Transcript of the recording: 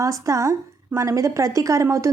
కాస్త మన మీద ప్రతీకారం అవుతుంది.